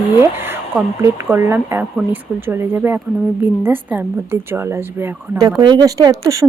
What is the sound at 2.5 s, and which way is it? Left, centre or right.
Speech, right.